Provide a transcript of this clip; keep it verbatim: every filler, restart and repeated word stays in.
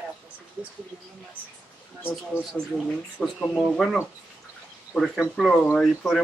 Pues, ir descubriendo más, más cosas, Más cosas, ¿no? ¿verdad? Pues como, bueno, por ejemplo, ahí podríamos